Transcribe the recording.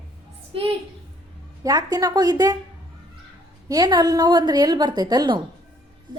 Sweet. ಯಾಕೆ ತಿನ್ನಕ್ಕೆ ಹೋಗಿದ್ದೆ? ಏನು ಅಲ್ಲಿ ನೋವು ಅಂದ್ರೆ ಎಲ್ಲಿ ಬರ್ತೈತೆ ಅಲ್ಲಿ ನೋವು?